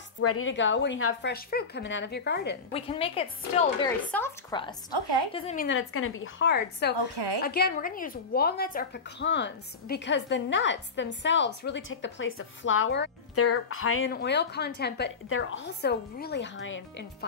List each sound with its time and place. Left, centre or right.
0.2 s a woman's voice: left
2.7 s a woman's voice: centre
5.7 s a woman's voice: left